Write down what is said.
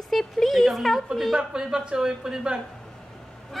Say please help me. Put it back, put it back, Zoe, put it back.